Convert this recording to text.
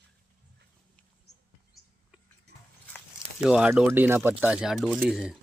જો આ ડોડીના પત્તા છે, આ ડોડી છે.